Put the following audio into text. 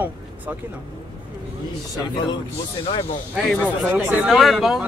Só que não. Ixi, ele falou que você não é bom. É, irmão, falou que você não é bom.